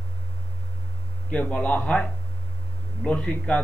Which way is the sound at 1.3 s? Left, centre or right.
Left.